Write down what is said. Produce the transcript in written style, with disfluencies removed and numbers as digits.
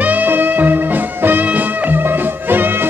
(no speech)